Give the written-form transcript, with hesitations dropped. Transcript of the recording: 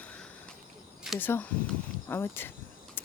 그래서 아무튼.